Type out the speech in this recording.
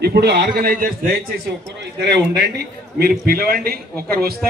ఇప్పుడు ఆర్గనైజర్స్ దయచేసి ఒకరు ఇద్దరే ఉండండి, మీరు పిలవండి, ఒకరు వస్తారు.